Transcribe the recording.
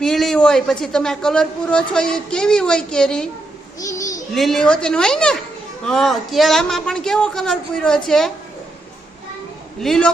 પીળી હોય. પછી તમે આ કલર પૂરો છો એ કેવી હોય કેરી? લીલી હોતી હોય ને? હા, કેળામાં પણ કેવો કલર પૂર્યો છે? લીલો.